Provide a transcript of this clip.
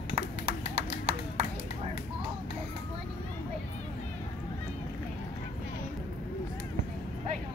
They were all just running away from.